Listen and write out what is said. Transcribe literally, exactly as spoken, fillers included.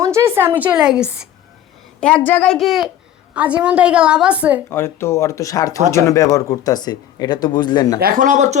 মন চাইছে আমি চলে গেছি। এক জায়গায় কি আজীবন থেকে লাভ আছে? ওর তো ওর তো স্বার্থের জন্য ব্যবহার করতেছে, এটা তো বুঝলেন না। এখন আবার।